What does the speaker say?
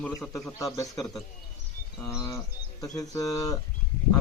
मुलं स्वतः स्वतः अभ्यास करतात. तसेच.